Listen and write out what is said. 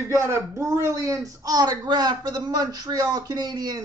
We've got a Brilliance autograph for the Montreal Canadiens.